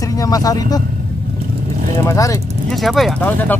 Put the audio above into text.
Istrinya Mas Ari itu? Istrinya Mas Ari? Iya, siapa ya? Tahu saya.